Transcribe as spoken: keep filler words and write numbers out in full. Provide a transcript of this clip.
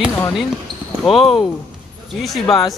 Onin. Oh! Easy basket.